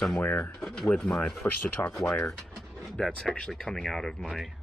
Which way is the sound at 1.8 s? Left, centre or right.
Left.